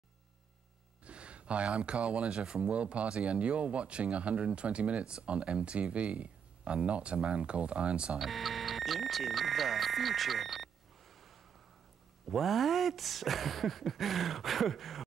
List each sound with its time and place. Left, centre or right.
1.0 s speech: right
8.2 s speech: centre